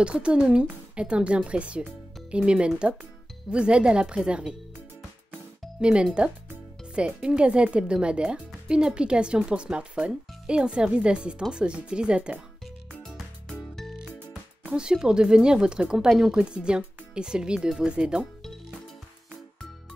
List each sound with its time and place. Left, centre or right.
0.0 s speech: right
5.8 s speech: centre
13.0 s music: centre
14.8 s speech: centre